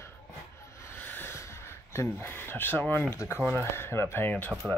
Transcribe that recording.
Didn't touch that one, the corner, ended up painting on top of that.